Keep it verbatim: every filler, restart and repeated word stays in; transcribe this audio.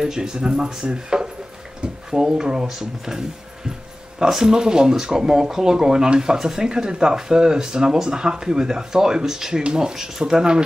In a massive folder or something. That's another one that's got more colour going on. In fact, I think I did that first and I wasn't happy with it. I thought it was too much, so then I